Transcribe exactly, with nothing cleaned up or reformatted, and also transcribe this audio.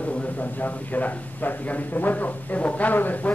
Con el planchado y queda prácticamente muerto, evocado después.